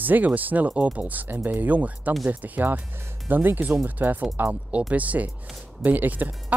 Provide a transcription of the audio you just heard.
Zeggen we snelle Opels en ben je jonger dan 30 jaar, dan denk je zonder twijfel aan OPC. Ben je echter